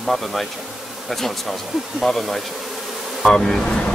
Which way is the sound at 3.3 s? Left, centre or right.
Centre.